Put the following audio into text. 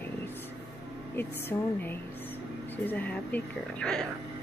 Nice. It's so nice. She's a happy girl.